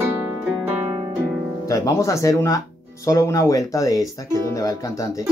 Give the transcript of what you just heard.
Entonces vamos a hacer solo una vuelta de esta, que es donde va el cantante.